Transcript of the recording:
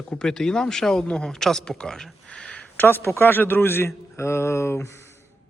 Купити і нам ще одного. Час покаже. Час покаже, друзі.